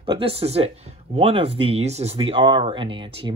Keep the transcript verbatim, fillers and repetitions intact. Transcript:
But this is it. One of these is the R enantiomer.